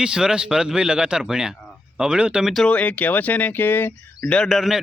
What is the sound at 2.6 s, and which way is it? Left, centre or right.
Speech, left.